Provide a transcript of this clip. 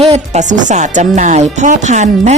ศปศุสัตว์จำหน่ายพ่อพันธุ์แม่